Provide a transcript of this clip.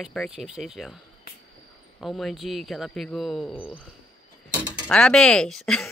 Mais pertinho pra vocês verem, ó. Ó o mandi que ela pegou. Parabéns!